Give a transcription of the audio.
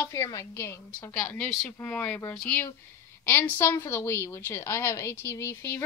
Up here are my games. I've got New Super Mario Bros. U and some for the Wii, which is, I have ATV Fever.